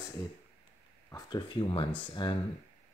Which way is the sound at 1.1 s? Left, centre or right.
Centre.